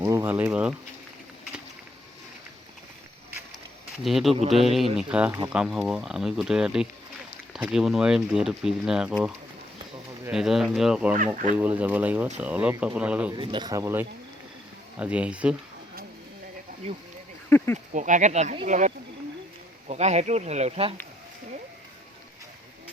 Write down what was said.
মোৰো ভালেই বাৰু। যিহেতু গোটেই নিশা সকাম হ'ব, আমি গোটেই ৰাতি থাকিব নোৱাৰিম, যিহেতু পিছদিনা আকৌ নিজৰ নিজৰ কৰ্ম কৰিবলৈ যাব লাগিব। অলপ আপোনালোকক দেখাবলৈ আজি আহিছোঁ। ককাকে তাত লগত ককা সেইটো উঠালে উঠা।